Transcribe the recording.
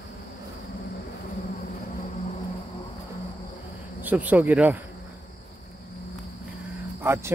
숲속이라 아침.